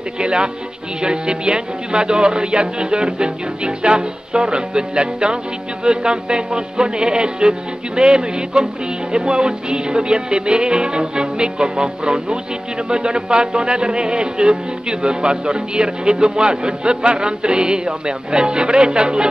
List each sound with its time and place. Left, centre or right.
0.2 s speech: right